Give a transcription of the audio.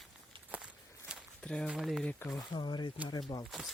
Треба Валеріка говорити, на рибалку.